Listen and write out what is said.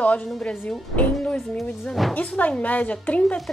Ódio no Brasil em 2019. Isso dá em média 33